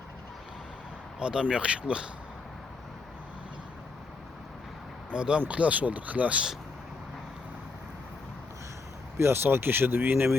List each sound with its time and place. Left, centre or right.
1.2 s speech: centre
5.1 s speech: centre
9.1 s speech: right